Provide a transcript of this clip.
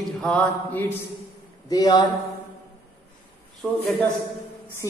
Her, its, their. So let us see.